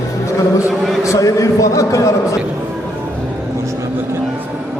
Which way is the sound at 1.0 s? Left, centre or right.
Left.